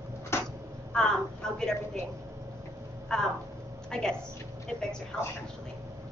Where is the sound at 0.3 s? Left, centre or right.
Left.